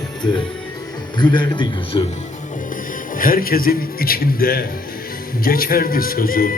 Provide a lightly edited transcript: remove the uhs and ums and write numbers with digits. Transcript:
Gülerdi yüzüm. Herkesin içinde geçerdi sözüm.